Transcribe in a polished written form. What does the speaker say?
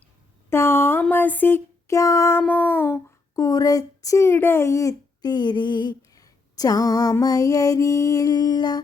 താമസിക്കാമോ കുറച്ചിടയിത്തിരി, ചാമയരിയില്ല.